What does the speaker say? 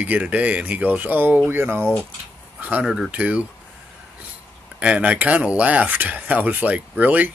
You get a day? And he goes, oh, you know, 100 or two. And I kind of laughed. I was like, really?